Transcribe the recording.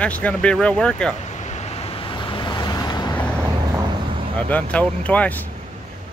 Actually going to be a real workout. I done told him twice.